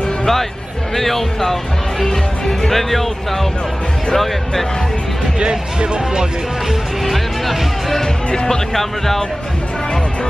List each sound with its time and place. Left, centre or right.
0.2 s a man's voice: centre
2.0 s speech: centre
2.7 s speech: centre
4.1 s speech: centre
5.4 s speech: right
7.1 s speech: centre
8.3 s speech: left
8.7 s speech: centre